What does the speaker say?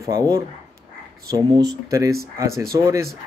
Favor. Somos tres asesores.